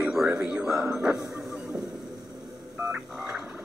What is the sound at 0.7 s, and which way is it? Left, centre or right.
Speech, centre.